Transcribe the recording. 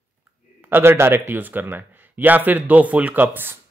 अगर direct use करना है, या फिर 2 फुल कप्स।